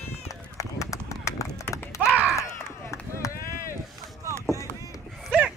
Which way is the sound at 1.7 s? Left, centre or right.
Left.